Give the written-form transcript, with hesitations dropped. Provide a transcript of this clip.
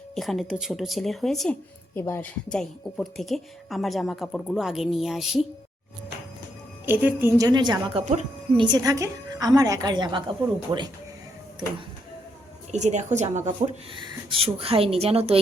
এখানে তো ছোট ছেলের হয়েছে। এবার যাই উপর থেকে আমার জামা কাপড়গুলো আগে নিয়ে আসি। এদের তিনজনের জামা কাপড় নিচে থাকে, আমার একার জামা কাপড় উপরে। তো এই যে দেখো জামা কাপড় শুকায়নি জানো তো।